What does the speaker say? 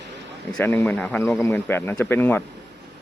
115,000รวมกับ18,000นั่นจะเป็นงวด